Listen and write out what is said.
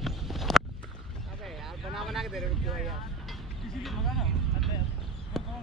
अबे यार बना बना के दे रहे हो भाई यार।